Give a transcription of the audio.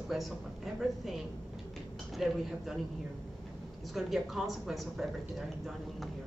Of everything that we have done in here. It's going to be a consequence of everything that I have done in here.